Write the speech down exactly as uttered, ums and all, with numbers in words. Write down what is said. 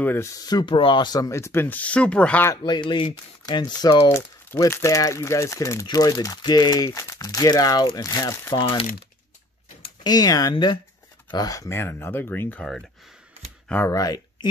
It is super awesome. It's been super hot lately. And so with that, you guys can enjoy the day, get out and have fun. And, oh man, another green card. All right.